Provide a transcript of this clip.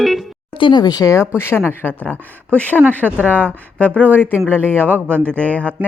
ಇವತ್ತಿನ ವಿಷಯ ಪುಷ್ಯ ನಕ್ಷತ್ರ. ಪುಷ್ಯ ನಕ್ಷತ್ರ ಫೆಬ್ರವರಿ ತಿಂಗಳಲ್ಲಿ ಯಾವಾಗ ಬಂದಿದೆ, 10ನೇ.